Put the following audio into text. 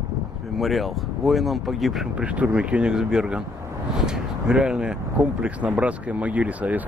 Мемориал воинам, погибшим при штурме Кёнигсберга. Мемориальный комплекс на братской могиле советских.